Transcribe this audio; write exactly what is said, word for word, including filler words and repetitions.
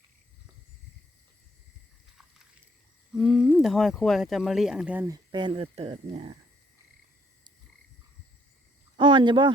อืมแต่หอยควายก็จะมาเลี้ยงแทนนี่เป็นเออเติดเนี่ย อ่อนอยู่บ่?